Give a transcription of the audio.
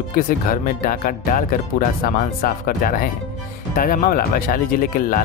चुपके से घर में डाका डालकर पूरा सामान साफ कर जा रहे हैं। ताजा मामला वैशाली जिले के लाल।